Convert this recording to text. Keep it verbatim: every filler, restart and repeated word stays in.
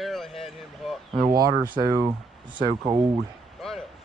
Barely had him hooked. The water's so, so cold.